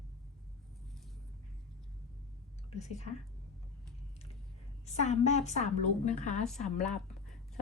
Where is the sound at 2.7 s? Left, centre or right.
Centre.